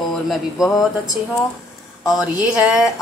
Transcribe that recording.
और मैं भी बहुत अच्छी हूँ। और ये है।